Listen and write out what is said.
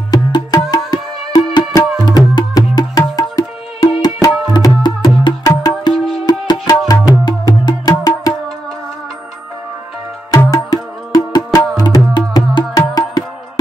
(no speech)